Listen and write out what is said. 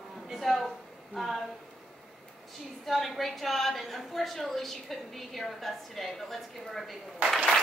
So she's done a great job, and unfortunately she couldn't be here with us today, but let's give her a big award.